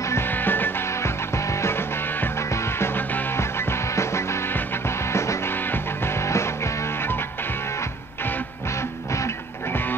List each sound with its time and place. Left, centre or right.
0.3 s music: left
3.9 s music: left